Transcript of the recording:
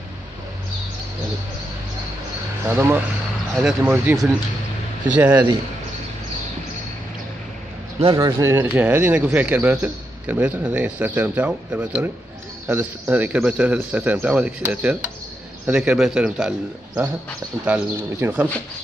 هذوما الحاجات الموجودين في الجهة هذه. نرجعوا للجهة هذه نلقوا فيها ال carburateur. ال carburateur هذا ال starter نتاعو، كربيراتور هذا الكربيراتور، هذا ال starter نتاعو، هذا ال accélérateur، هذا الكربيراتور نتاع ال 205.